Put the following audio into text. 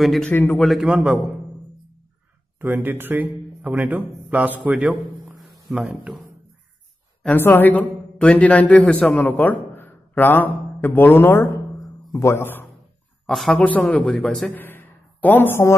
23 into কৰিলে কিমান পাব? 23। আপুনি এইটো প্লাছ কৰি দিয়ক 9টো, এনচাৰ আহি গ'ল। 29টোৱে হৈছে আপোনালোকৰ বৰুণৰ বয়স। আশা কৰিছোঁ আপোনালোকে বুজি পাইছে। কম সময়।